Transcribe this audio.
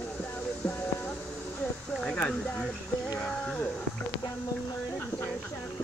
That guy's a douche. Yeah. He's a.